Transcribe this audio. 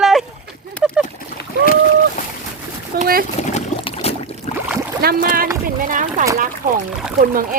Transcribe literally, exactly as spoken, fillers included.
เลย ตรงไหม น้ำมานี่เป็นแม่น้ำสายหลักของคนเมืองแอ